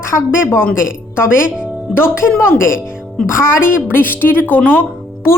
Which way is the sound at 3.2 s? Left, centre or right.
Centre.